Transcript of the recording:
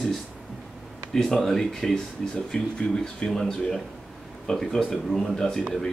This is not early case, it's a few weeks, few months away, right? But because the groomer does it every